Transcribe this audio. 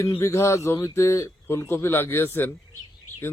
3 বিঘা জমিতে ফুলকপি লাগিয়েছেন।